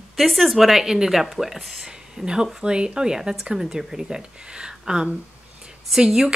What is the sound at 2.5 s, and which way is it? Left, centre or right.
Speech, right.